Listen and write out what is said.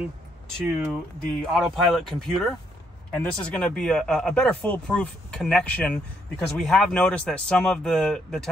To the autopilot computer, and this is going to be a better foolproof connection because we have noticed that some of the